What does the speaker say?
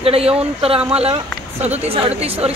इकडे येऊन तर आम्हाला 37-38 वर्ष.